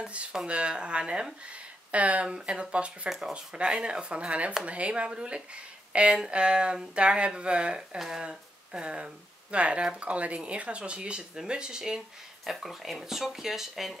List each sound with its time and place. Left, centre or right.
0.0 s speech: right
3.1 s speech: centre
12.4 s speech: centre